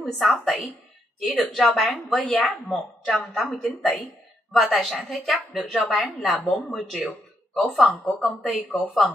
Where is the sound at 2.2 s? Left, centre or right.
Centre.